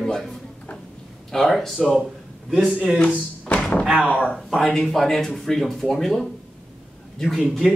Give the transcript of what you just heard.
Life. All right, so this is our Finding Financial Freedom formula. You can get